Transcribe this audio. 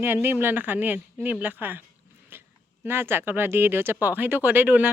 เนี่ยนิ่มแล้วนะคะ เนี่ยนิ่มแล้วค่ะ น่าจะกำลังดีเดี๋ยวจะปอกให้ทุกคนได้ดูนะ